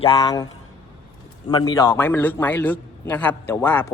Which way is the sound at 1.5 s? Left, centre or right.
Centre.